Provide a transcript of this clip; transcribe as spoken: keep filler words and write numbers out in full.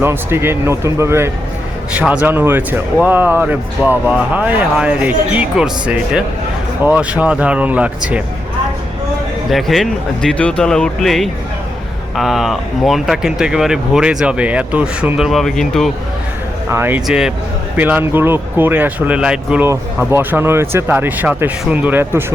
লঞ্চটিকে নতুনভাবে সাজানো হয়েছে। ওয়ারে বাবা, হায় হায় রে, কি করছে এটা, অসাধারণ লাগছে। দেখেন দ্বিতীয় তলা উঠলেই মনটা কিন্তু একেবারে ভরে যাবে, এত সুন্দরভাবে কিন্তু এই যে প্ল্যানগুলো করে আসলে লাইটগুলো বসানো হয়েছে, তারই সাথে সুন্দর এত।